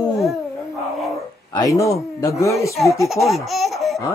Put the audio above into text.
I know, the girl is beautiful. Huh?